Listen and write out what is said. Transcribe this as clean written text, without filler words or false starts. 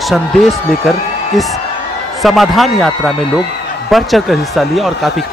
संदेश लेकर इस समाधान यात्रा में लोग बढ़ चढ़ कर हिस्सा लिया और काफी।